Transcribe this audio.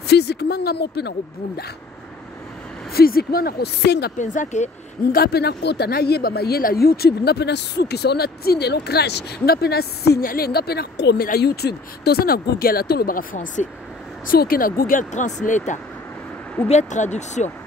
Physiquement nga mo mpe nakobunda, physiquement nakosenga mpenza ke nga mpe nakɔta, nayeba mayele ya YouTube, nga mpe nasukisa o natindelo crash, nga mpe nasignale, nga mpe nakomela YouTube. Toza na Google, tolobaka français. Soki oke na Google Translator ou bien traduction.